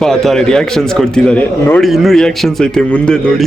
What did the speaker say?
ಆ ಥರ ರಿಯಾಕ್ಷನ್ಸ್ ಕೊಡ್ತಿದ್ದಾರೆ ನೋಡಿ. ಇನ್ನೂ ರಿಯಾಕ್ಷನ್ಸ್ ಐತೆ ಮುಂದೆ ನೋಡಿ.